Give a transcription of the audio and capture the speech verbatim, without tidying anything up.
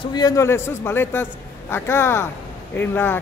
Subiéndole sus maletas acá en la